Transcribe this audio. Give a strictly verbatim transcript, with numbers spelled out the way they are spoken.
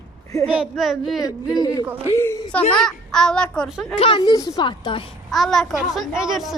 Evet, böyle büyük, büyük büyük olur. Sonra Allah korusun ölürsünüz. Karnı su patlar. Allah korusun ölürsün.